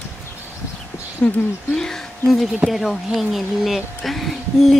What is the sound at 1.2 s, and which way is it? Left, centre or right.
Speech, centre.